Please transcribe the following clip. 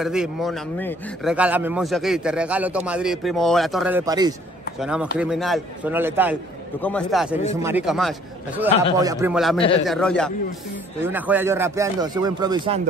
Perdí, mon ami, regálame Monseguí, te regalo todo Madrid, primo, la Torre de París. Sonamos criminal, sonó letal. ¿Tú cómo estás? Eres un marica más. Me suda la polla, primo, la mente te arrolla. Soy una joya yo rapeando, sigo improvisando.